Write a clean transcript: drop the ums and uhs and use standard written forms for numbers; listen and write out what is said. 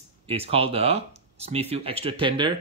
It's called the Smithfield Extra Tender.